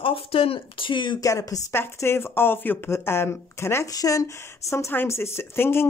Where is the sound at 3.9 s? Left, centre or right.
Left.